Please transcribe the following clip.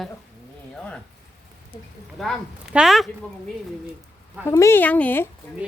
นี่เอาน่ะ มาดาม ค่ะ กินบ่มีนี่นี่ มันมีหยังนี่ มี